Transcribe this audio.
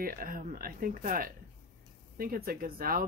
I think it's a Gazzal